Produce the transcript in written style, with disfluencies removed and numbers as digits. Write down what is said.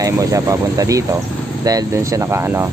Mo siya papunta dito dahil dun siya naka ano.